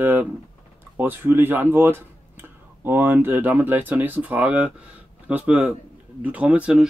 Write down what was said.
Ausführliche Antwort. Und damit gleich zur nächsten Frage. Knospe, du trommelst ja nun